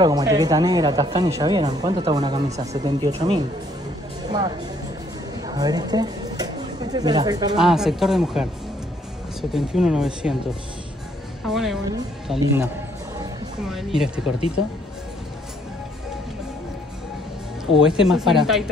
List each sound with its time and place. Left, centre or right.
0.0 s a woman's voice: centre
7.5 s a woman's voice: centre
11.4 s a woman's voice: centre
13.7 s a woman's voice: centre
17.8 s a woman's voice: centre